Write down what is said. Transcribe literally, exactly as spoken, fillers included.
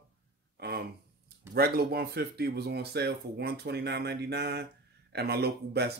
Um, regular one fifty was on sale for one twenty-nine ninety-nine at my local Best.